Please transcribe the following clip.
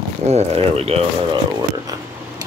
Yeah, there we go. That ought to work.